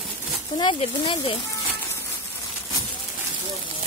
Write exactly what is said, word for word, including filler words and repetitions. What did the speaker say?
Bu nədir? Bu nədir?